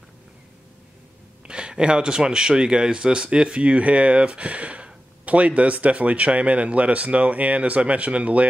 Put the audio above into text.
Anyhow, I just wanted to show you guys this. If you have played this, definitely chime in and let us know. And as I mentioned in the last